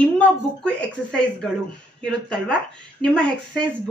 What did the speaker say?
ನಿಮ್ಮ ಬುಕ್ ಎಕ್ಸಸೈಸ್ಗಳು ಇರುತ್ತಲ್ವ, ನಿಮ್ಮ ಎಕ್ಸಸೈಸ್.